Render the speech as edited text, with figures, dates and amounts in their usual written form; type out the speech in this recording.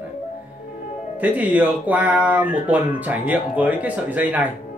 Thế thì qua một tuần trải nghiệm với cái sợi dây này.